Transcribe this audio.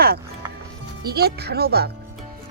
이게 단호박.